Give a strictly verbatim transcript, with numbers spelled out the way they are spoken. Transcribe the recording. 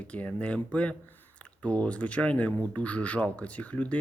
Не М П, то, звичайно, йому дуже жалко цих людей.